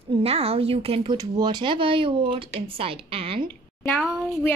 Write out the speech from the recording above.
Now you can put whatever you want inside. And now we